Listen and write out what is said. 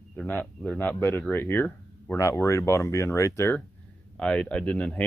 They're not bedded right here. We're not worried about them being right there. I didn't enhance.